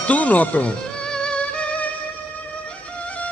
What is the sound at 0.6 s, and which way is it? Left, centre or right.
Music, left.